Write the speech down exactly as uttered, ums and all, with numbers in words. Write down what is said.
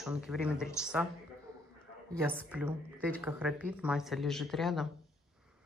Время три часа. Я сплю. Тедька храпит, Мася лежит рядом.